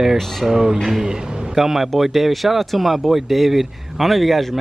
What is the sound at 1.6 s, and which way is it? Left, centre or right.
Speech, centre.